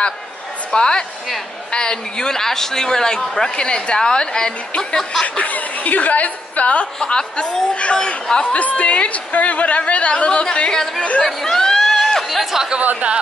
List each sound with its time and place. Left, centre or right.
0.7 s a woman's voice: left
5.4 s a woman's voice: left
7.0 s a woman's voice: left
8.3 s a woman's voice: centre
8.5 s a woman's voice: left
10.7 s a man's voice: centre
11.0 s a woman's voice: left
11.2 s chatter: centre
12.4 s speech: centre